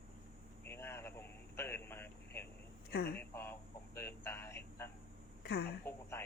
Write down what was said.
มีหน้าแล้วผมตื่นมาผมเห็น ค่ะ ทีนี้พอผมลืมตาเห็นท่าน ค่ะ พุ่งใส่